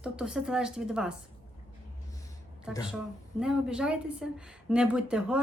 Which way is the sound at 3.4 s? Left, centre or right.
Centre.